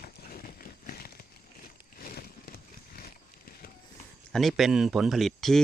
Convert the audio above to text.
อันนี้เป็นผลผลิตที